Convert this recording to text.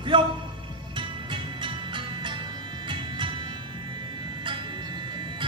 くよ。